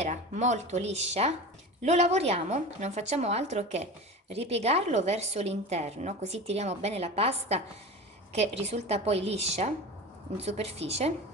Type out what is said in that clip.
Molto liscia, lo lavoriamo, non facciamo altro che ripiegarlo verso l'interno, così tiriamo bene la pasta che risulta poi liscia in superficie.